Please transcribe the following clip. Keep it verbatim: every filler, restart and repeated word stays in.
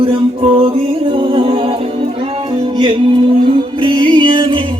போகிறாய் என் பிரியனே.